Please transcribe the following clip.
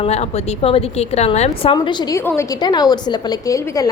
அப்போ தீபாவதி கேட்குறாங்க, சாமுண்டேஸ்வரி உங்ககிட்ட நான் ஒரு சில பல கேள்விகள்.